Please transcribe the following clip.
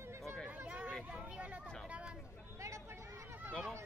Ok, listo. Allá arriba lo están grabando. Pero ¿por dónde lo están ¿Cómo?